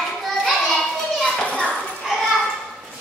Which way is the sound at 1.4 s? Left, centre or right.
Centre.